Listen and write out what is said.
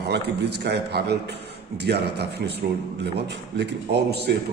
हालांकि ब्रिज का FRL दिया रहता है finish road level, लेकिन और उससे।